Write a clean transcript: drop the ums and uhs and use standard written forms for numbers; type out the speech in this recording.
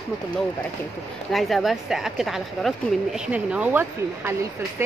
ورحمة الله وبركاته. أنا عايزه بس اكد على حضراتكم ان إحنا هنا اهوت في محل الفرسان.